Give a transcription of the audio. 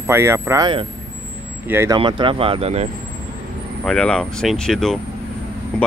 Pra ir à praia e aí dá uma travada, né? Olha lá, ó, sentido.